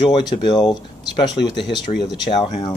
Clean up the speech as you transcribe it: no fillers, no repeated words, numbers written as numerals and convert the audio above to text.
Joy to build, especially with the history of the Chowhound.